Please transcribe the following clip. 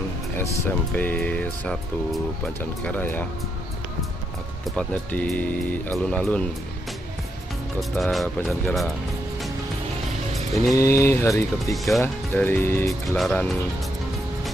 SMP 1 Banjarnegara ya, tepatnya di alun-alun Kota Banjarnegara. Ini hari ketiga dari gelaran.